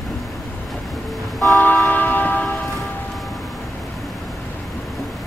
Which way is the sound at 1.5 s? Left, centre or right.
Left.